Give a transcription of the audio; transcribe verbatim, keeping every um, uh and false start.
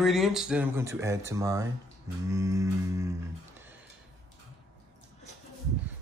Ingredients that I'm going to add to mine. Mm.